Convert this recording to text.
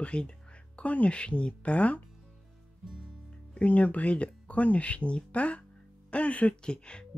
Bride qu'on ne finit pas, une bride qu'on ne finit pas, un jeté.